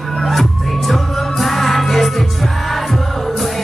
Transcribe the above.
They don't look back as they drive away.